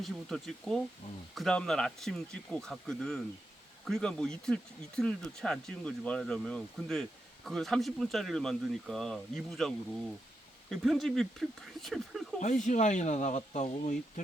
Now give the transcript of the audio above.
시부터 찍고 그 다음날 아침 찍고 갔거든. 그러니까 뭐 이틀도 채 안 찍은 거지 말하자면. 근데 그걸 30분짜리를 만드니까 2부작으로 편집이 필요 한 시간이나 나갔다고 뭐 이틀.